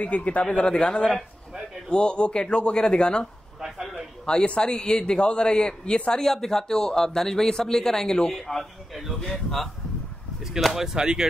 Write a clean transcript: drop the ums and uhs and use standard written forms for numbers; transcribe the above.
की किताबें ज़रा दिखाना ज़रा, वो कैटलॉग वगैरह दिखाना। हाँ ये सारी ये दिखाओ ज़रा, ये सारी आप दिखाते हो आप दानिश भाई, ये सब लेकर आएंगे लोग। आधी कैटलॉग है। हाँ इसके अलावा सारी।